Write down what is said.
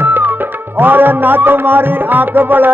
और ना तो मारी आंख बड़े।